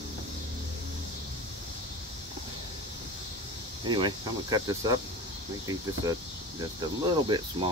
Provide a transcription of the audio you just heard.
Anyway, I'm gonna cut this up, make these just a little bit smaller.